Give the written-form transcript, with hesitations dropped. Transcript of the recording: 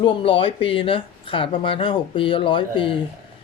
ร่วม100 ปีนะขาดประมาณ5-6 ปี100 ปี